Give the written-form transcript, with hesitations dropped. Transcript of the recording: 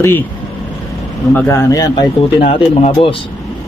3. Gumagana yan. Paikutin natin mga boss.